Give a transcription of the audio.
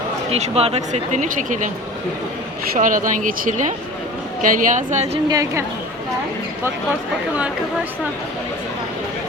Gel şu bardak setlerini çekelim. Şu aradan geçelim. Gel Yazel'cim, gel gel. Bak bak bakın arkadaşlar.